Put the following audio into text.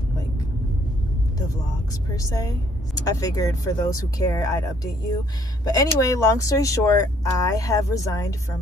Like the vlogs per se. I figured for those who care, I'd update you. But anyway, long story short, I have resigned from